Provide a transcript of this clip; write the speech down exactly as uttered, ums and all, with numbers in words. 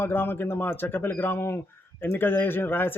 గ్రామం కింద మా చెక్కపల్లి గ్రామం ఎన్నిక చేసి రాయలసీమ.